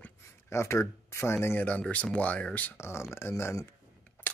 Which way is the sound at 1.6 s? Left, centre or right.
Left.